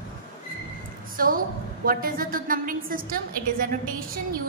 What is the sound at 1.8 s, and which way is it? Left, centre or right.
A woman's voice, right.